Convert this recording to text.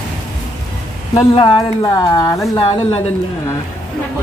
ลาลาลาลาลาลาลาลาลา